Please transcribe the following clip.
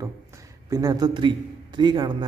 പിന്നെ അടുത്ത 3 കാണുന്ന.